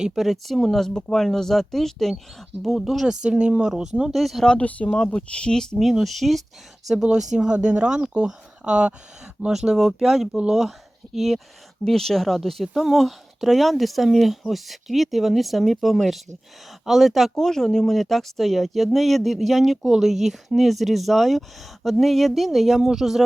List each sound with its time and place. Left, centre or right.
0.1 s speech: centre
3.2 s speech: centre
4.1 s speech: centre
4.6 s speech: left
5.8 s speech: centre
6.8 s speech: centre
9.5 s speech: centre
17.3 s speech: centre